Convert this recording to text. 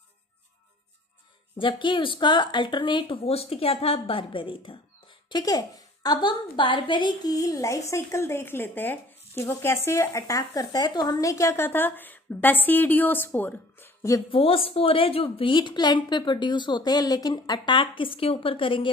जबकि उसका alternate host क्या था? बारबेरी था। ठीक है, अब हम बारबेरी की लाइफ साइकिल देख लेते हैं कि वो कैसे अटैक करता है। तो हमने क्या कहा था, बेसिडियोस्पोर, ये वो स्पोर है जो वीट प्लांट पे प्रोड्यूस होते हैं, लेकिन अटैक किसके ऊपर करेंगे?